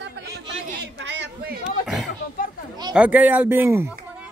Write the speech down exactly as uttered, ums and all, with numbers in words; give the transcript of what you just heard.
Ok, Alvin.